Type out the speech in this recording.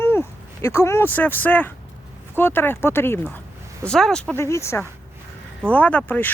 І кому це все вкотре потрібно? Зараз подивіться, влада прийшла.